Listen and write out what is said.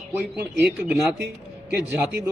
કોઈ પણ એક જ્ઞાતિ કે જાતિ.